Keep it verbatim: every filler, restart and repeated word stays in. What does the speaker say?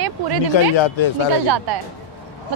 निकल पूरे दिन में जाते हैं सारे दिन। निकल जाता है।